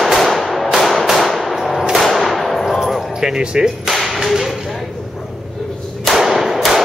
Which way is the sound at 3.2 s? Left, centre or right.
Centre.